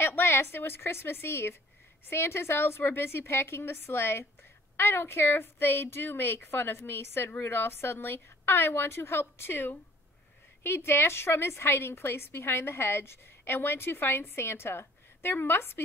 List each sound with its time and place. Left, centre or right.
0.0 s a woman's voice: left